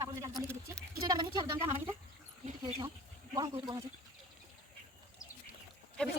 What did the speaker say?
পাঁপড় ভাজা আলুর দম দিয়ে খেয়ে দিচ্ছি। খিচুড়িটা আমি বানিয়েছি, আলুর দমটা মামা বানিয়েছে। একটু খেয়েছি, গরম, খুব গরম আছে।